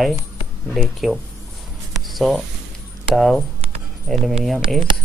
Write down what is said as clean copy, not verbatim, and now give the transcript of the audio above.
D cube. So tau aluminium is